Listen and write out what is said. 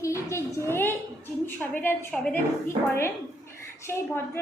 যে যিনি সবেদা সবেদা বিক্রি করেন সেই ভদ্র।